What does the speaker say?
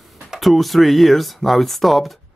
2-3 years, now it stopped.